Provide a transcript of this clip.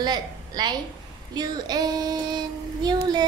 来，留言，牛。